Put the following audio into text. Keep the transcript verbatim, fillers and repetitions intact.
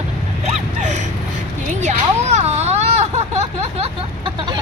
Chuyện dở quá à.